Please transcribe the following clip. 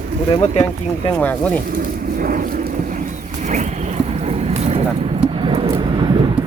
ผู้ใดมาแต่งกิ่งแต่งหมากวะนี่ นี่ล่ะ